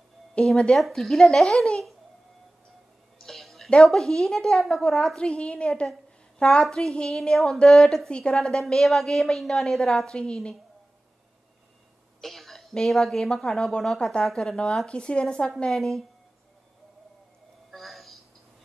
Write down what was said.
එහෙම දෙයක් තිබිලා නැහැනේ. දැන් ඔබ හීනෙට යන්නකෝ, රාත්‍රී හීනයට. රාත්‍රී හීනය හොඳට සිහි කරන්න. දැන් මේ වගේම ඉන්නව නේද රාත්‍රී හීනේ? එහෙමයි. මේ වගේම කනවා බොනවා කතා කරනවා, කිසි වෙනසක් නැහැනේ.